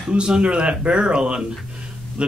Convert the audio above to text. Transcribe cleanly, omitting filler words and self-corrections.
Who's under that barrel? And the